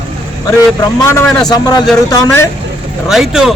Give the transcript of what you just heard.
మరి బ్రహ్మాండమైన సంబరాలు జరుగుతూ ఉన్నాయి. రైతు.